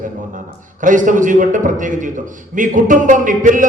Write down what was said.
ఉన్నాను. క్రైస్తవ జీవితం అంటే ప్రత్యేక జీవితం. మీ కుటుంబం, మీ పిల్లలు.